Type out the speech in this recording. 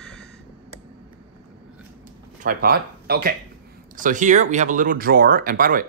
Tripod. Okay. So here we have a little drawer. And by the way,